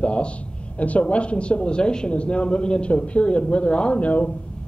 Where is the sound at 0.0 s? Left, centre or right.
Left.